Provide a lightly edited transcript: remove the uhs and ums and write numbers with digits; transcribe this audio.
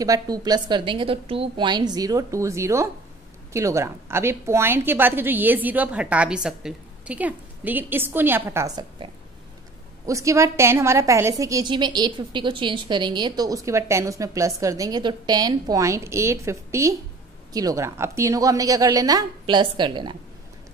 बाद 2 प्लस कर देंगे तो 2.020 किलोग्राम। अब ये पॉइंट के बाद के जो ये जीरो आप हटा भी सकते हो, ठीक है, लेकिन इसको नहीं आप हटा सकते। उसके बाद 10 हमारा पहले से केजी में, 850 को चेंज करेंगे तो उसके बाद 10 उसमें प्लस कर देंगे तो 10.850 किलोग्राम। अब तीनों को हमने क्या कर लेना, प्लस कर लेना।